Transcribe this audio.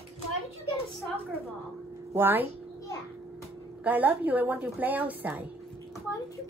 Why did you get a soccer ball? Why? Yeah. I love you. I want to play outside. Why did you